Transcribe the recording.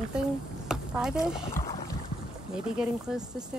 Something, 5-ish, maybe getting close to 6.